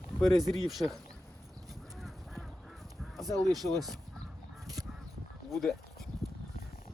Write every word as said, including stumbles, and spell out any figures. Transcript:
Перезрівших залишилось. Буде.